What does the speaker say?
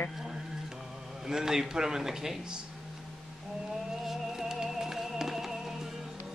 And then they put them in the case.